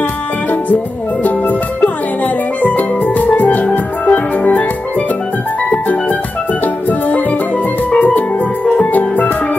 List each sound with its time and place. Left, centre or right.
3.2 s music: left
7.9 s music: left